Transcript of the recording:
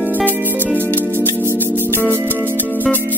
(no speech)